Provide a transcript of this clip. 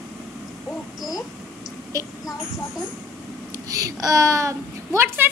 Okay. Now it's your turn. What's my